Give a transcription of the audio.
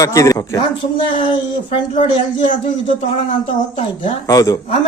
ಹಾಕಿದ್ರಿ. ಓಕೆ. ನಾನು ಸುಮ್ಮನೆ ಈ front load LG ಅದು ಇದು ತಗೊಳ್ಳೋಣ ಅಂತ ಹೋಗ್ತಾ ಇದ್ದೆ. ಆಮೇಲೆ.